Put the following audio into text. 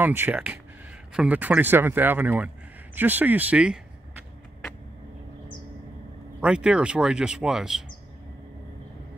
Check from the 27th Avenue one. Just so you see, right there is where I just was.